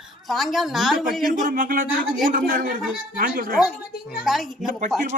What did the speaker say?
சாயங்காலம் 4 மணிலேருந்து மக்கள் 3 மணி நேரம் இருக்கு. நான் சொல்றேன். இந்த பக்கில்.